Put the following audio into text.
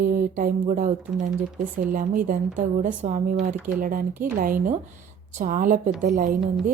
Time కూడా అవుతుందని చెప్పేసి వెళ్ళాము. ఇదంతా కూడా స్వామివారికి వెళ్ళడానికి లైను, చాలా పెద్ద లైన్ ఉంది.